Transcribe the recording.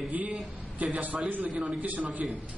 Και διασφαλίζουν την κοινωνική συνοχή.